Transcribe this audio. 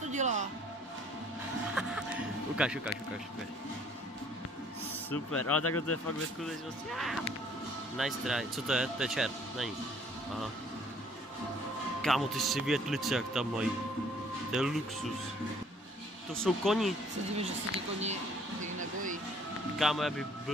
To dělá? Ukaž, ukaž, ukaž, ukaž. Super, ale takhle to je fakt ve skutečnosti. Nice try. Co to je? To je čert, není. Aha. Kámo, ty světlice, jak tam mají. To je luxus. To jsou koni. Se divím, že se ti koni jich nebojí. Kámo, já bych byl.